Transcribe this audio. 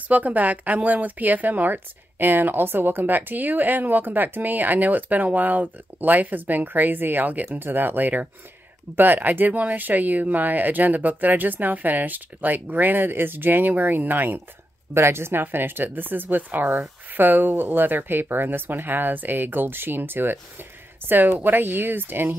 Welcome back. I'm Lynn with PFM Arts, and also welcome back to you and welcome back to me. I know it's been a while. Life has been crazy. I'll get into that later. But I did want to show you my agenda book that I just now finished. Like, granted, it's January 9th, but I just now finished it. This is with our faux leather paper, and this one has a gold sheen to it. So what I used in